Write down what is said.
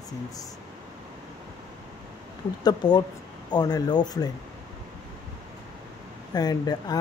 Seeds. Put the pot on a low flame and